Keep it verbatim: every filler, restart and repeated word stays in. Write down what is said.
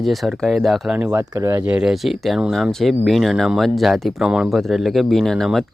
જે સરકારી દાખલાની વાત કરવા જઈ રહ્યા છીએ તેનું નામ છે બિન અનામત જાતિ પ્રમાણપત્ર, એટલે કે બિન અનામત.